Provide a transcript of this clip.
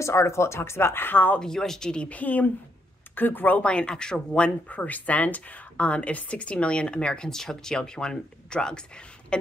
This article, it talks about how the US GDP could grow by an extra 1% if 60 million Americans took GLP-1 drugs. And